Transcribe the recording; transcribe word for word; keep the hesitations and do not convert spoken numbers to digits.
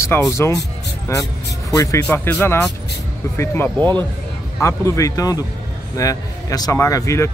Cristalzão, né? Foi feito artesanato, foi feita uma bola, aproveitando, né, essa maravilha.